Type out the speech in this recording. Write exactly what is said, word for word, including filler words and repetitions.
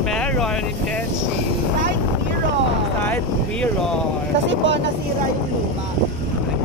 Mirror ni Beshi. Side mirror. Side mirror. Kasi po, nasira yung luma.